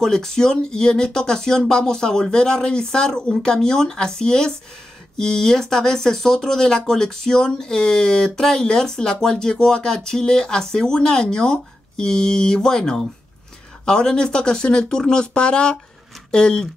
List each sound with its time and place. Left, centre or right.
0.0 s speech: centre